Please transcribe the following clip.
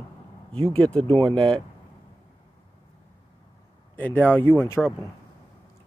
You get to doing that, and now you in trouble.